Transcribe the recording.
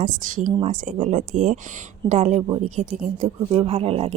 শিং মাছ এগুলো দিয়ে ডালের বড়ি খেতে কিন্তু খুবই ভালো লাগে।